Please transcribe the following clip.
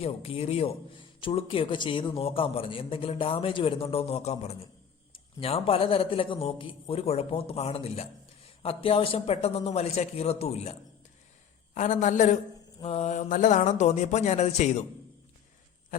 കീറിയോ ചുളുക്കുകയോ ഒക്കെ ചെയ്ത് നോക്കാൻ പറഞ്ഞു. എന്തെങ്കിലും ഡാമേജ് വരുന്നുണ്ടോ എന്ന് നോക്കാൻ പറഞ്ഞു. ഞാൻ പലതരത്തിലൊക്കെ നോക്കി, ഒരു കുഴപ്പവും കാണുന്നില്ല. അത്യാവശ്യം പെട്ടെന്നൊന്നും വലിച്ചാൽ കീറത്തുമില്ല. അങ്ങനെ നല്ലതാണെന്ന് തോന്നിയപ്പോൾ ഞാനത് ചെയ്തു.